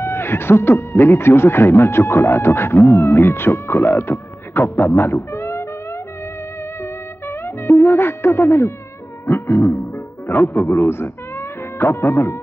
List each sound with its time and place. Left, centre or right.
0.0 s speech: left
6.8 s music: left
10.9 s speech: left